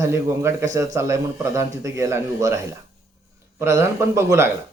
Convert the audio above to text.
झाली, गोंगाट कशाचा चाललाय म्हणून प्रधान तिथे गेला आणि उभा राहिला. प्रधान पण बघू लागला.